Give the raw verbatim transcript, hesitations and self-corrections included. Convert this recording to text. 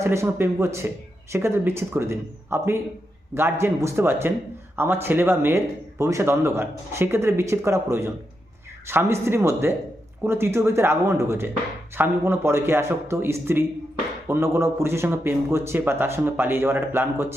ছেলের সঙ্গে প্রেম করছে, সেক্ষেত্রে বিচ্ছেদ করে দিন। আপনি গার্জেন বুঝতে পারছেন আমার ছেলে বা মেয়ের ভবিষ্যৎ অন্ধকার, সেক্ষেত্রে বিচ্ছেদ করা প্রয়োজন। স্বামী স্ত্রীর মধ্যে কোনো তৃতীয় ব্যক্তির আগমন ঢুকেছে, স্বামী কোনো পরকীয়া আসক্ত, স্ত্রী অন্য কোনো পুরুষের সঙ্গে প্রেম করছে বা তার সঙ্গে পালিয়ে যাওয়ার একটা প্ল্যান করছে।